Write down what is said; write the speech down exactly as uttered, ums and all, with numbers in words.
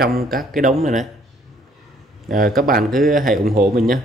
Trong các cái đống này này. À, các bạn cứ hãy ủng hộ mình nhé.